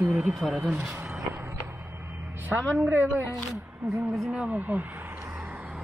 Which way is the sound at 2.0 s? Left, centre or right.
Right.